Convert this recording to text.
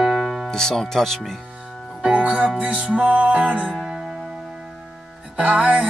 This song touched me. I woke up this morning and I